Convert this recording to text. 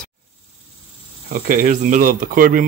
Okay, here's the middle of the cord we